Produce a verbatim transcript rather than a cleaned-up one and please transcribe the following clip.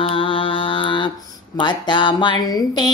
మతమంటే.